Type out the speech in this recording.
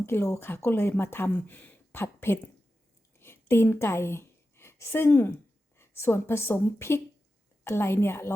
กิโลค่ะ ก็เลยมาทำผัดเผ็ด ตีนไก่ ซึ่ง ส่วนผสมพริก อะไรเนี่ยเรา